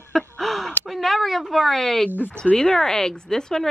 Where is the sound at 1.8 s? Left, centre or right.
Centre.